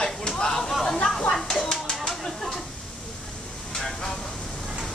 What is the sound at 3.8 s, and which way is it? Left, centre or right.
Vehicle, centre.